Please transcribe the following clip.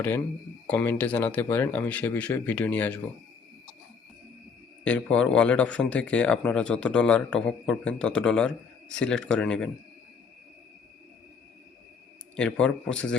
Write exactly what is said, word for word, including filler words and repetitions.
পারেন, কমেন্টে জানাতে পারেন, আমি সে বিষয়ে ভিডিও নিয়ে আসব। এরপর ওয়ালেট অপশন থেকে আপনারা যত dollar top up করবেন তত ডলার সিলেক্ট করে নেবেন। এরপর প্রসেসে।